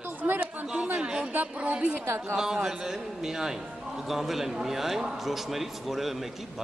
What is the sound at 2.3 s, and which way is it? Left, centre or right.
A man's voice, centre.